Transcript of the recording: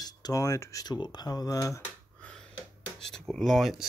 It's died, we've still got power there. Still got lights.